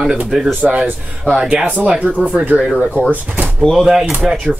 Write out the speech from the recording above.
Onto the bigger size gas electric refrigerator, of course. Below that, you've got your